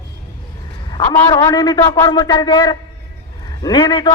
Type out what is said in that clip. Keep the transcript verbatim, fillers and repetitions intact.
আমার অনিয়মিত কর্মচারীদের নিয়মিত।